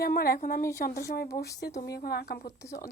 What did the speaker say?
আমার এখন আমি সন্ধ্যার সময় বসছি, তুমি এখন আকাম করতেছো।